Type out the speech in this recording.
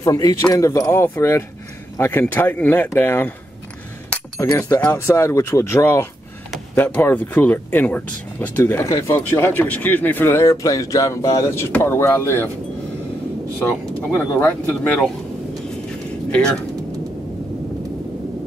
From each end of the Allthread, I can tighten that down against the outside, which will draw that part of the cooler inwards. Let's do that. Okay, folks, you'll have to excuse me for the airplanes driving by. That's just part of where I live. So I'm gonna go right into the middle here.